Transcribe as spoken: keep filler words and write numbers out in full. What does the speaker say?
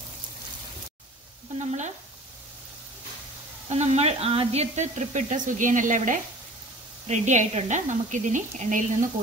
അപ്പം നമ്മൾ അപ്പം നമ്മൾ ആദ്യത്തെ ട്രിപ്പ് ഇട്ട സുഖിയനെല്ലാം ഇവിടെ റെഡി ആയിട്ടുണ്ട്. നമുക്കിതിനി എണ്ണയിൽ നിന്ന്